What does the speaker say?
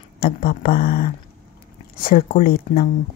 Nagpapa-circulate ng